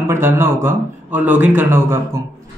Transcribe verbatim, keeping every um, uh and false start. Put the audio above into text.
Number डालना होगा और लॉगिन करना होगा आपको।